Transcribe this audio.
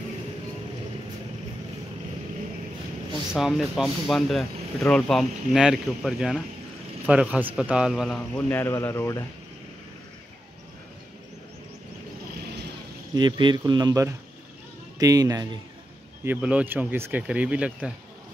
और सामने पंप बन रहा है, पेट्रोल पंप नहर के ऊपर जो है ना, फ़र्क अस्पताल वाला, वो नहर वाला रोड है। ये पीरकुल नंबर 3 है जी। ये बलोच चौक इसके करीब ही लगता है।